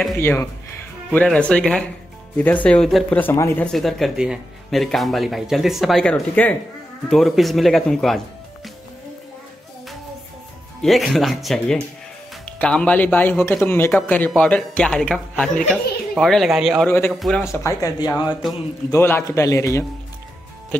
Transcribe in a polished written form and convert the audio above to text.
कर दिए हो पूरा रसोई घर इधर से उधर, पूरा सामान इधर से उधर कर दिए है मेरे काम वाली भाई। जल्दी से सफाई करो, ठीक है? 2 रुपीज मिलेगा तुमको आज। 1 लाख चाहिए। काम वाली बाई होके तुम मेकअप कर रही हो, पाउडर क्या है दिखाओ, हाथ में दिखाओ, पाउडर लगा रही है और वो देखो पूरा मैं सफाई कर दिया हूँ, तुम 2 लाख रुपया ले रही हो। तो।